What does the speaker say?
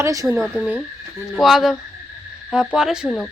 পরে শুনো তুমি। কোয়া দাও। হ্যাঁ, পরে শুনো।